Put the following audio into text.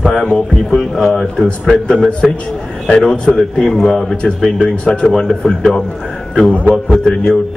Inspire more people to spread the message, and also the team which has been doing such a wonderful job to work with Renewed.